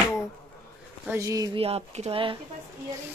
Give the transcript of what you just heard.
तो अजीब ही आपकी तो है।